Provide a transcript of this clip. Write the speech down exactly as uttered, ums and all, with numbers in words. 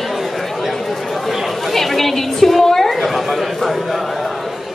Okay, we're gonna do two more.